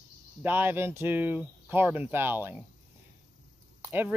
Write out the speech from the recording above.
Dive into carbon fouling.